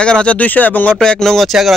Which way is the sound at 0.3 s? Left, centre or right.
Left.